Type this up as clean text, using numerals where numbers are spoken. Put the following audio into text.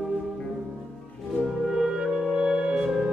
(no speech)